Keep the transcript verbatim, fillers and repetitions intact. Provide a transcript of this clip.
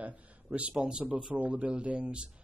Responsible for all the buildings.